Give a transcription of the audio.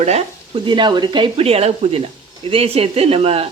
புதினா ஒரு கைப்பிடி அளவு புதினா இதையும் சேர்த்து நம்ம